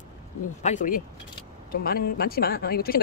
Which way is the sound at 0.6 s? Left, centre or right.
Left.